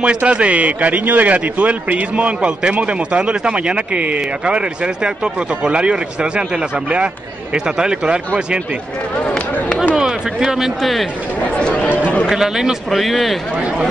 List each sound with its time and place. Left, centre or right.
0.0 s speech: right
9.2 s a sound: centre
9.9 s speech: centre
11.5 s speech: left
12.3 s a man's voice: centre